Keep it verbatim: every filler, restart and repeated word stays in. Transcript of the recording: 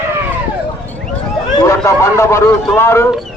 ఈ యొక్క బండ బరువు సుమారు.